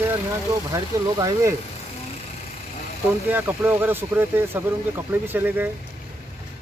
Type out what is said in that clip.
और यहाँ जो बाहर के लोग आए हुए तो उनके यहाँ कपड़े वगैरह सूख रहे थे, सवेरे उनके कपड़े भी चले गए।